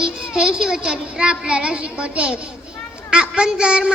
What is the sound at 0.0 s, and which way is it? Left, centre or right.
Speech, centre.